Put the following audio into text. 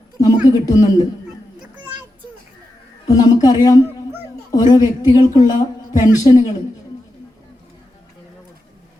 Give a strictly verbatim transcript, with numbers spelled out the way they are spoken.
നമുക്ക് കിട്ടുന്നുണ്ട്. അപ്പോൾ നമുക്കറിയാം, ഓരോ വ്യക്തികൾക്കുള്ള പെൻഷനുകൾ.